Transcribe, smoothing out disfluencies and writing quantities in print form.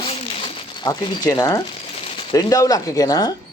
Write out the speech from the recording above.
అక్కకి ఇచ్చేనా? రెండు ఆవులు అక్కకేనా?